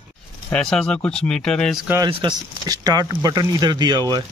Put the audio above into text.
ऐसा सा कुछ मीटर है इसका, और इसका स्टार्ट बटन इधर दिया हुआ है।